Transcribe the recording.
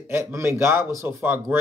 I mean, God was so far greater.